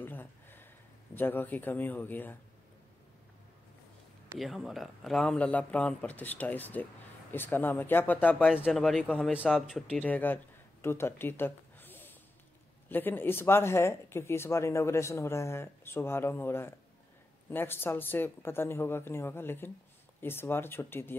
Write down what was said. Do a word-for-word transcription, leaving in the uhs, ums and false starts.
रहा है, जगह की कमी हो गया है। ये हमारा रामलला प्राण प्रतिष्ठा इस जगह इसका नाम है। क्या पता बाईस जनवरी को हमेशा अब छुट्टी रहेगा टू थर्टी तक, लेकिन इस बार है क्योंकि इस बार इनॉग्रेशन हो रहा है, शुभारंभ हो रहा है। नेक्स्ट साल से पता नहीं होगा कि नहीं होगा, लेकिन इस बार छुट्टी दिया।